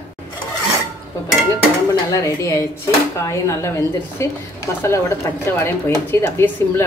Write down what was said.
இப்போ பாருங்கள், குழம்பு நல்லா ரெடி ஆயிடுச்சு. காயும் நல்லா வெந்துருச்சு. மசாலாவோட பச்சை வாடையும் போயிடுச்சு. இது அப்படியே சிம்மில்.